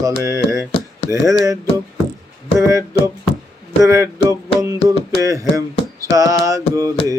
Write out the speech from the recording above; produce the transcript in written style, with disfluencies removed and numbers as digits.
তলে। দেরে ডুব দেরে ডুব দেরে ডুব বন্ধুর প্রেম সাগরে।